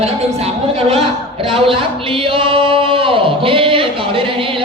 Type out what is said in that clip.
นับหนึ่งสามพูดกันว่า เรารักลีโอ เฮ้ต่อด้วยนะเฮ้。